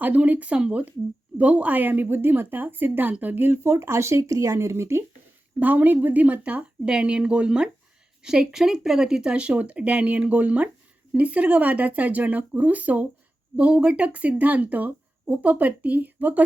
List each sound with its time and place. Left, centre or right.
0.0 s a woman's voice: right
5.5 s a woman's voice: right